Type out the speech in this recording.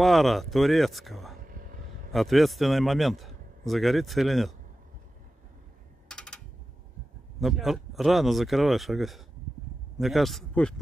Пара турецкого. Ответственный момент. Загорится или нет? Но рано закрываешь, Агась. Мне кажется, пусть.